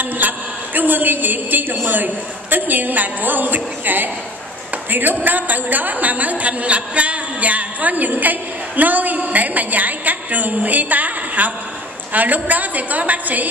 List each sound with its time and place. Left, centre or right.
0.2 s a sound: right
0.7 s a woman's voice: right
5.2 s a woman's voice: right